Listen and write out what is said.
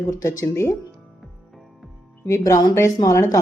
గుర్తొచ్చింది. ఇవి brown rice మూలన.